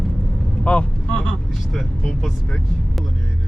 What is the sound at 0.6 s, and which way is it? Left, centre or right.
Vehicle, left.